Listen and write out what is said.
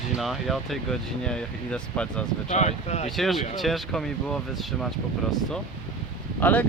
Godzina, ja o tej godzinie idę spać zazwyczaj. Tak, I ciężko mi było wytrzymać po prostu. Ale